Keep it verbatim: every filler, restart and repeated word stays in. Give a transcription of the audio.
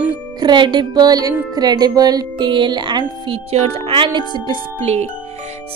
Incredible, incredible tail and features and its display.